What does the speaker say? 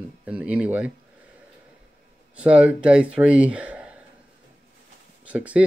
in any way. So day 3 success.